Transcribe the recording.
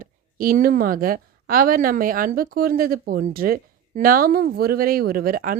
இன்னுமாக அவர் நம்மை அன்பு கூர்ந்தது போன்று நாமும் ஒருவரை ஒருவர்.